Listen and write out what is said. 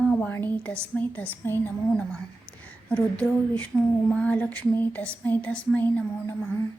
वाणी तस्मै तस्मै नमो नमः. रुद्रो विष्णू उमा लक्ष्मी तस्मै तस्मै नमो नमः.